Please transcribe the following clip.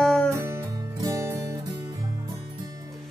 (no speech)